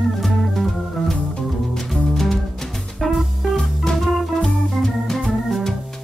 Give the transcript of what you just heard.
(no speech)